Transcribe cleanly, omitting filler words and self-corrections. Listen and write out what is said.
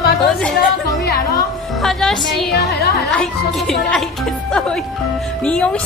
화장실. 係咯係咯。 알겠어요. 미용.